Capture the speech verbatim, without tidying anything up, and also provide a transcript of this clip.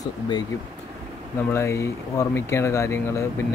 ഉപയോഗിക്കും. നമ്മളെ ഈ ഓർമ്മിക്കേണ്ട കാര്യങ്ങൾ പിന്നെ.